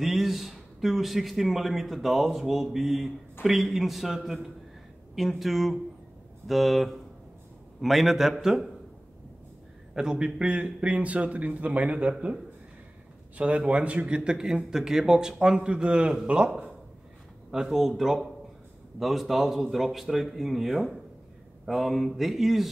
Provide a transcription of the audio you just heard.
These two 16mm dowels will be pre-inserted into the main adapter. It will be pre-inserted into the main adapter, so that once you get the gearbox onto the block, it will drop, those dowels will drop straight in here. There is